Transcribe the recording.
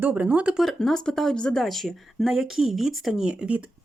Добре, ну а тепер нас питають в задачі, на якій відстані від